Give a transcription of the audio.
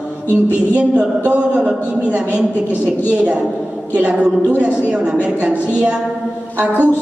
Impidiendo todo lo tímidamente que se quiera que la cultura sea una mercancía, acusa.